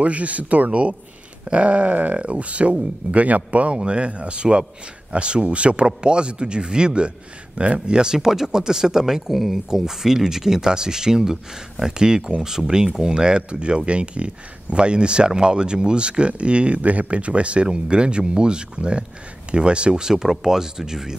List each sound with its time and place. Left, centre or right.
0.0 s speech: right; by 9.2 s centre
9.3 s speech: centre